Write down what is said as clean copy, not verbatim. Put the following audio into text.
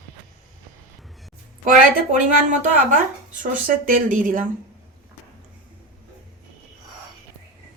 কড়াইতে পরিমাণ মতো আবার সর্ষের তেল দিয়ে দিলাম।